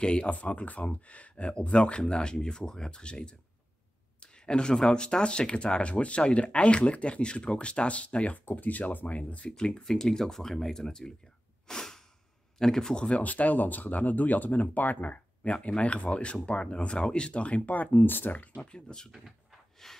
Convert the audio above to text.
Afhankelijk van op welk gymnasium je vroeger hebt gezeten. En als een vrouw staatssecretaris wordt, zou je er eigenlijk technisch gesproken staats... Nou ja, kop die zelf maar in. Dat klinkt ook voor geen meter natuurlijk, ja. En ik heb vroeger wel een stijldansen gedaan, dat doe je altijd met een partner. Maar ja, in mijn geval is zo'n partner een vrouw, is het dan geen partnerster? Snap je? Dat soort dingen.